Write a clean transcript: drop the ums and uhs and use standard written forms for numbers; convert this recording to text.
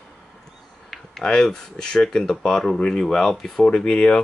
I've shaken the bottle really well before the video.